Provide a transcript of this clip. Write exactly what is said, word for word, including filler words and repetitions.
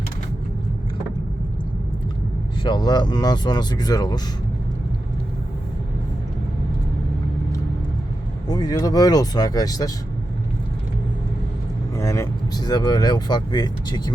İnşallah bundan sonrası güzel olur. Bu videoda böyle olsun arkadaşlar. Yani size böyle ufak bir çekim.